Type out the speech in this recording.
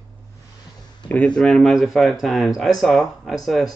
Gonna hit the randomizer 5 times. I saw.